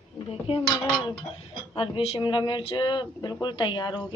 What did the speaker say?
देखिए हमारा अरबी शिमला मिर्च बिल्कुल तैयार हो गया।